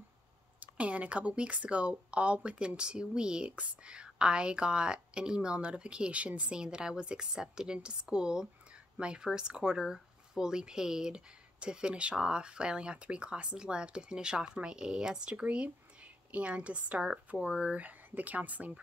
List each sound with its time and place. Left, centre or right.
0.6 s speech: centre